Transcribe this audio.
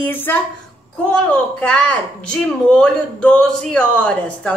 Precisa colocar de molho 12 horas, tá?